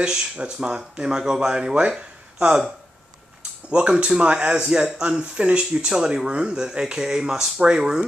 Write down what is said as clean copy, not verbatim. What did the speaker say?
That's my name I go by anyway. Welcome to my as yet unfinished utility room, the AKA my spray room.